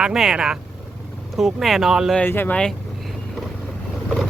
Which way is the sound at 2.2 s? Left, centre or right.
Left.